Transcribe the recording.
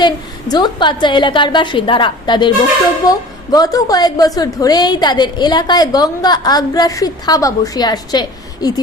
জোতপাট্টা এলাকার বাসিন্দারা। তাদের বক্তব্য, গত কয়েক বছর ধরেই তাদের এলাকায় গঙ্গা আগ্রাসী থাবা বসিয়ে আসছে।